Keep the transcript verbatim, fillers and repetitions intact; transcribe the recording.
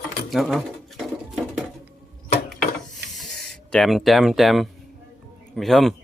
เอาเอา แจมแจมแจม ผู้ชม.